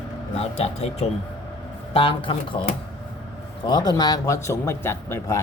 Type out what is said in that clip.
เราจัดให้ชม ตามคำขอ ขอกันมาพอสงฆ์ไม่จัดไม่ผ่าน